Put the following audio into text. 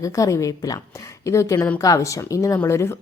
കറിവേപ്പില, ഇതൊക്കെയാണ് നമുക്ക് ആവശ്യം. ഇനി നമ്മളൊരു